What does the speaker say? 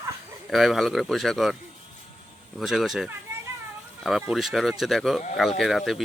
এ ভাই ভালো করে পরিষ্কার কর, ঘষে ঘষে। আবার পরিষ্কার হচ্ছে দেখো, কালকে রাতে।